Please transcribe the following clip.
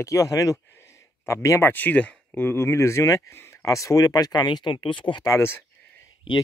Aqui, ó, tá vendo? Tá bem abatida o milhozinho, né? As folhas praticamente estão todas cortadas. E